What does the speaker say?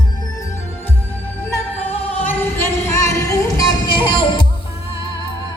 นครเตือนขันกับแก้วบัวบา